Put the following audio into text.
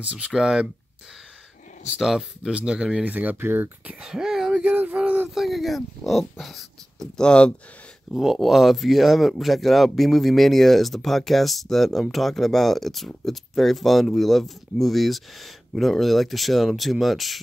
Subscribe stuff. There's not going to be anything up here. Hey, let me get in front of the thing again. Well, if you haven't checked it out, BMovie Mania is the podcast that I'm talking about. It's very fun. We love movies. We don't really like to shit on them too much.